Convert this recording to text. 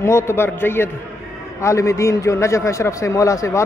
मोतबर जय्यद आलिम दीन जो नजफ़ अशरफ से मौला से।